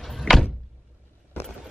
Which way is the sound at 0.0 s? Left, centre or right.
Centre.